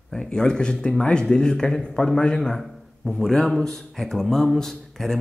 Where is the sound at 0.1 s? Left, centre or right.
Centre.